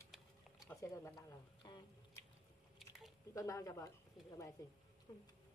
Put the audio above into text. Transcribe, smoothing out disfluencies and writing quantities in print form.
អត់ចេះទៅមិនដាក់ឡើង ចា ទៅមកចាប់អត់ទៅមកស៊ី។